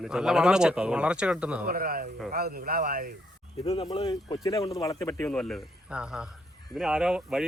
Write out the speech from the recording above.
നല്ല വളർച്ച കിട്ടുന്നതാണ്. ഇത് നമ്മൾ കൊച്ചിലെ കൊണ്ടത് വളർത്തിയ പറ്റിയൊന്നും അല്ലത്. ഇതിനെ ആരോ വഴി.